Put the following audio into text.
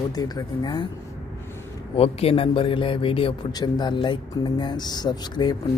ஊற்றிக்கிட்டு இருக்குங்க. ஓகே நண்பர்களே, வீடியோ பிடிச்சிருந்தா லைக் பண்ணுங்கள், சப்ஸ்கிரைப் பண்ணுங்கள்.